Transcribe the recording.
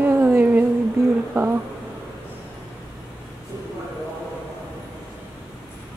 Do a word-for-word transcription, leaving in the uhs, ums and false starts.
Really, really beautiful.